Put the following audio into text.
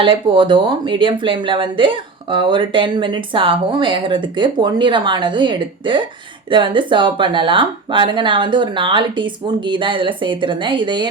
போதும். மீடியம் ஃப்ளேமில் வந்து ஒரு 10 மினிட்ஸ் ஆகும் வேகிறதுக்கு. பொன்னிறமானதும் எடுத்து இதை வந்து சர்வ் பண்ணலாம். பாருங்கள், நான் வந்து ஒரு 4 டீஸ்பூன் கீ தான் இதில் சேர்த்துருந்தேன். இதையே